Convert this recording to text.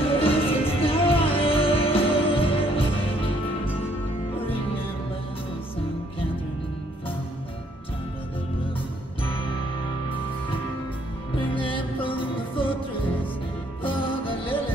Ring them bells, St. Catherine, from the top of the road. Bring them from the fortress for the lily.